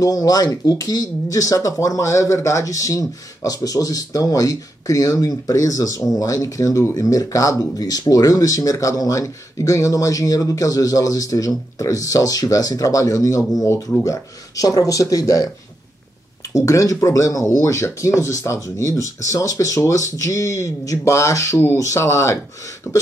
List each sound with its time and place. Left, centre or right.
0.0 s speech: left
16.5 s speech: left